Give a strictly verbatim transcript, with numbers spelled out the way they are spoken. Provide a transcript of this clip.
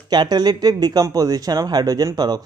Catalytic decomposition of hydrogen peroxide.